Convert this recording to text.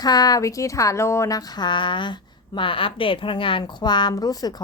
ค่ะวิกกี้ทาโร่นะคะ มาอัปเดตพลังงานความรู้สึก